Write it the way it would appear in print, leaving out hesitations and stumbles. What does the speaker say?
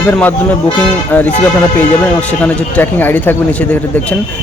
এর মাধ্যমে booking receive আপনারা পেয়ে যাবেন এবং সেখানে যে ট্র্যাকিং আইডি থাকবে নিচে দেখছেন।